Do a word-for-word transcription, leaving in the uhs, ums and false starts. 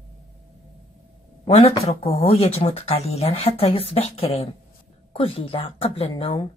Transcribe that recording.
ونتركه يجمد قليلا حتى يصبح كريم. كل ليلة قبل النوم.